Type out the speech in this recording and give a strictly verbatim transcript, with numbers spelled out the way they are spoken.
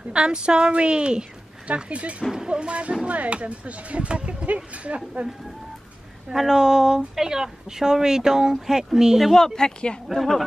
I'm sorry. Jackie, just put them where they've laid them so she can take a picture of them. Hello. There you go. Sorry, don't hate me. They won't peck you. They won't.